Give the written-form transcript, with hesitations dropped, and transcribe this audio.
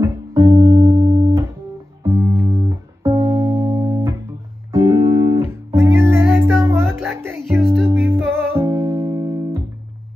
When your legs don't work like they used to before.